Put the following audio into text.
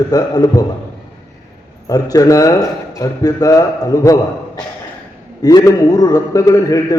ಅನುಭವ, ಅರ್ಚನಾ, ಅರ್ಪಿತ, ಅನುಭವ. ಏನು ಮೂರು ರತ್ನಗಳನ್ನು ಹೇಳ್ತೇವೆ.